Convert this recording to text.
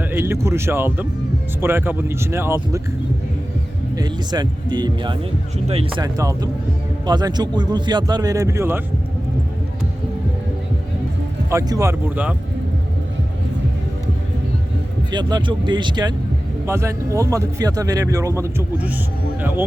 50 kuruşa aldım. Spor ayakkabının içine altlık 50 cent diyeyim yani. Şunu da 50 cent aldım. Bazen çok uygun fiyatlar verebiliyorlar. Akü var burada. Fiyatlar çok değişken. Bazen olmadık fiyata verebiliyor. Olmadık çok ucuz. 10